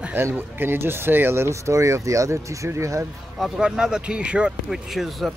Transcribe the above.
And can you just say a little story of the other T-shirt you have? I've got another T-shirt which is